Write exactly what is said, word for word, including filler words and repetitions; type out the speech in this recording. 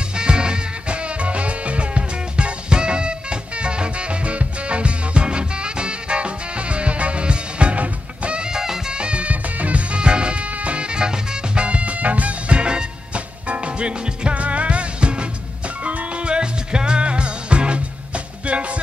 When you're kind, ooh, extra kind, then.